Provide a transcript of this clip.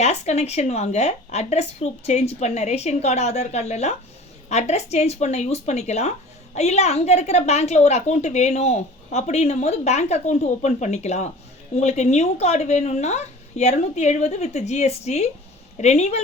Gas connection வாங்க, address proof change பண்ண, ration card, Aadhaar கார்டுலலாம் address change பண்ண யூஸ் பண்ணிக்கலாம். இல்லை அங்கே இருக்கிற பேங்க்கில் ஒரு அக்கௌண்ட்டு வேணும் அப்படின்னும் போது bank account open பண்ணிக்கலாம். உங்களுக்கு நியூ கார்டு வேணும்னா 270 with GST. Renewal.